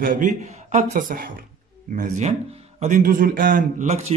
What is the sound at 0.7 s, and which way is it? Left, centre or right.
A woman's voice, right.